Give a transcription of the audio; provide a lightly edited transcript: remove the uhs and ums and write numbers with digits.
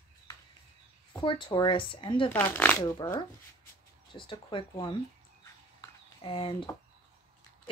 For Taurus, end of October. Just a quick one. And